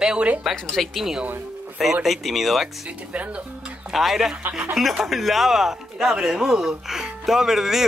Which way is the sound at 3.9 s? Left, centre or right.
Centre.